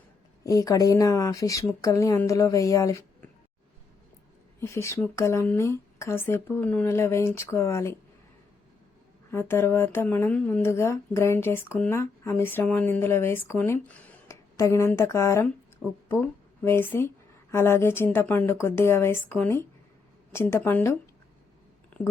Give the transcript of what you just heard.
ఈ కడిగిన ఫిష్ ముక్కల్ని అందులో వేయాలి. ఈ ఫిష్ ముక్కలన్నీ కాసేపు నూనెలో వేయించుకోవాలి. ఆ తర్వాత మనం ముందుగా గ్రైండ్ చేసుకున్న ఆ మిశ్రమాన్ని ఇందులో వేసుకొని తగినంత కారం, ఉప్పు వేసి, అలాగే చింతపండు కొద్దిగా వేసుకొని చింతపండు.